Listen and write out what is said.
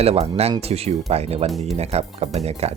ระหว่างนั่งชิวๆไปในวันนี้นะครับ กับบรรยากาศ